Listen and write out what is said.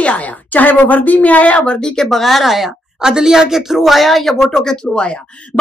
आया, चाहे वो वर्दी में आया, वर्दी के बगैर आया, अदलिया के थ्रू आया या वोटों के थ्रू आया।